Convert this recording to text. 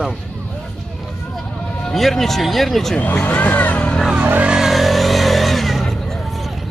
Нервничаем, нервничаем.